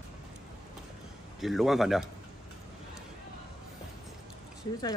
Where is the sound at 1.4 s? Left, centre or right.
Centre.